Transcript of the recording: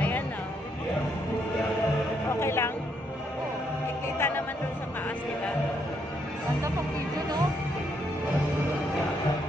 Ayan na. Okay lang. Oo. Kikita naman dun sa taas, di ba? Ganda pag video, no?